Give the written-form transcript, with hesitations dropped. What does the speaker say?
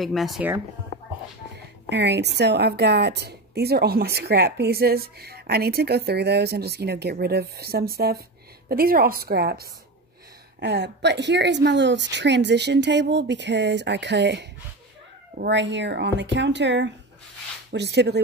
Big mess here. All right, so I've got, these are all my scrap pieces. I need to go through those and just, you know, get rid of some stuff. But these are all scraps. But here is my little transition table because I cut right here on the counter, which is typically